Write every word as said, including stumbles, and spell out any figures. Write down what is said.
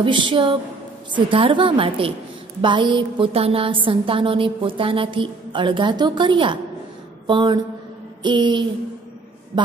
ભવિષ્ય સુધારવા માટે બાઈએ પોતાના સંતાનોને પોતાનાથી અળગા તો કર્યા, પણ એ.